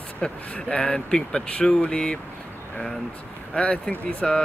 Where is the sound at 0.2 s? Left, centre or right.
Centre.